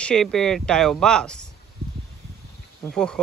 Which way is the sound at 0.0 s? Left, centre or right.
Centre.